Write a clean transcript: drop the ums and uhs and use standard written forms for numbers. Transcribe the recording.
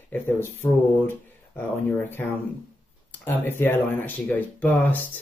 if there was fraud on your account, if the airline actually goes bust.